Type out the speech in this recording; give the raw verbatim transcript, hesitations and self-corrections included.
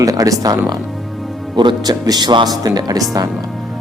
അടിസ്ഥാനമാണ്, ഉറച്ച വിശ്വാസത്തിന്റെ അടിസ്ഥാനമാണ്.